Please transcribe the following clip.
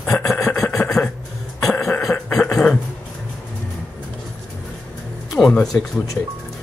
Ну, на всякий случай.